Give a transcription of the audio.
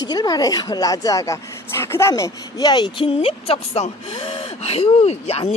길 바래요. 라즈아가. 자, 그 다음에 이 아이 긴잎적성. 아유, 안.